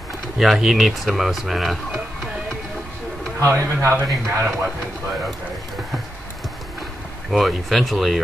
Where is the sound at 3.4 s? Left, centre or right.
Right.